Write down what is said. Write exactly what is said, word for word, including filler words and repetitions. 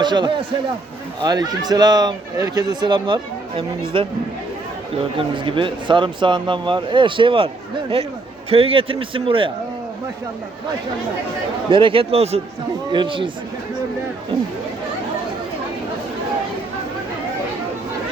Maşallah. Selam. Aleykümselam. Herkese selamlar emmimizden. Gördüğünüz gibi sarımsağından var. Her şey var. He, köyü getirmişsin buraya. Aa, maşallah, maşallah. Bereketli olsun. Görüşürüz. Teşekkürler.